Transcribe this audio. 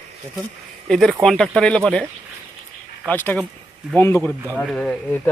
দেখুন। এদের কন্ট্রাক্টর এলে পরে কাজটাকে বন্ধ করে দিতে হবে। এটা।